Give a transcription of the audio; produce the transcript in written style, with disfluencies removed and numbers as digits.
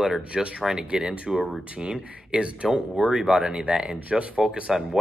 That are just trying to get into a routine is don't worry about any of that and just focus on what